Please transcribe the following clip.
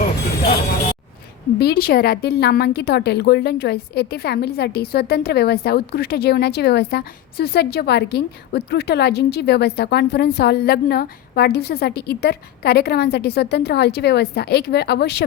बीड शहरातील नामांकित hotel golden choice येथे फॅमिलीसाठी स्वतंत्र व्यवस्था, उत्कृष्ट जेवणाची व्यवस्था, सुसज्ज पार्किंग, उत्कृष्ट लॉजिंगची व्यवस्था, कॉन्फरन्स हॉल, लग्न, वाढदिवसासाठी, इतर कार्यक्रमांसाठी स्वतंत्र हॉलची व्यवस्था. एक वेळ अवश्य.